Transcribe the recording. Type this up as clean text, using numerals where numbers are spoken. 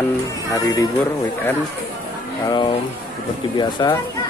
Hari libur weekend, kalau seperti biasa.